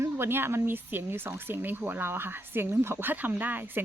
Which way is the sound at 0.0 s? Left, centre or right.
Right.